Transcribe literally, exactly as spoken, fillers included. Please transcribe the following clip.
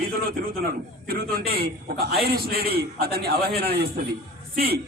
వీధిలో తిరుగుతున్నాడు. తిరుగుతుంటే ఒక ఐరిష్ లేడీ అతన్ని అవహేళన చేస్తుంది. సి.